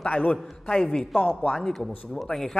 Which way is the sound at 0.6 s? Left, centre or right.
Centre.